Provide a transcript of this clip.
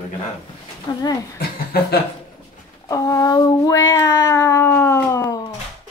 We're going to have. I don't know. Oh, wow.